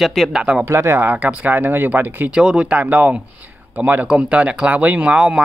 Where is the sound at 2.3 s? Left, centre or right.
Centre.